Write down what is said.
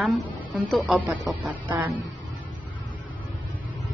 Untuk obat-obatan.